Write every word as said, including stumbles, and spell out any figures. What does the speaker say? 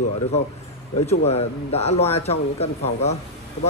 Cửa được không? Nói chung là đã loa trong những căn phòng các các bác.